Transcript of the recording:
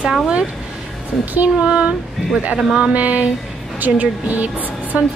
Salad, some quinoa with edamame, gingered beets,